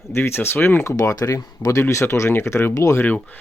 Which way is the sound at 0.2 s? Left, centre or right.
Left.